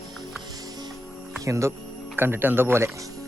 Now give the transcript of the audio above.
എന്തോ കണ്ടിട്ട് എന്തോ പോലെ.